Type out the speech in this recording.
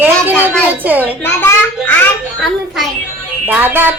কে কিনে দিয়েছে? দাদা আর আমি ভাই। দাদা।